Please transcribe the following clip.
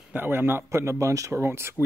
That way I'm not putting a bunch to where it won't squeeze.